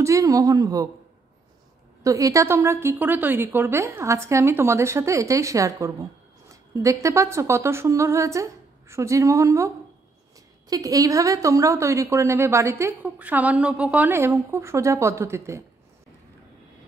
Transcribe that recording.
সুজির মোহনভোগ। তো এটা তোমরা কি করে তৈরি করবে আজকে আমি তোমাদের সাথে এটাই শেয়ার করব। দেখতে পাচ্ছ কত সুন্দর হয়েছে সুজির মোহনভোগ। ঠিক এইভাবে তোমরাও তৈরি করে নেবে বাড়িতে খুব সামান্য উপকরণে এবং খুব সোজা পদ্ধতিতে।